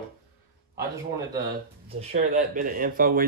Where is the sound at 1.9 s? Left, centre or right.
Centre.